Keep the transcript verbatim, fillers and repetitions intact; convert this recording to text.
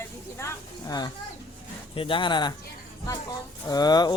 อ่า เฮ็ดหยังอันนั้นนะ เออ.